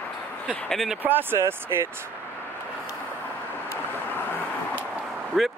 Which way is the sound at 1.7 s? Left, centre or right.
Right.